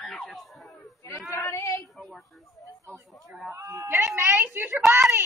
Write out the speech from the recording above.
Get it, Johnny. Co-workers also throughout. Get it, Mace. Use your body.